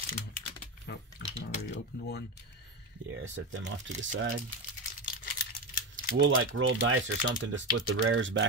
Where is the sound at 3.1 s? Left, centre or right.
Right.